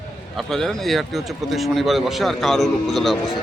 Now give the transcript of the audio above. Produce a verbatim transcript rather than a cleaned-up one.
আপনারা জানেন, এই হাটটি হচ্ছে প্রতি শনিবারে বসে আর কাহারোল উপজেলায় অবস্থিত।